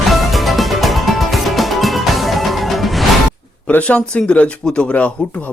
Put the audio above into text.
ಪ್ರಶಾಂತ್ ಸಿಂಗ್ ರಜಪೂತ್ ಅವರ ಹುಟ್ಟುಹಬ್ಬ.